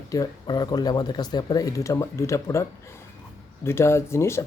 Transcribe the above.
Order করলে আমাদের কাছ থেকে আপনারা এই দুইটা প্রোডাক্ট, দুইটা জিনিস।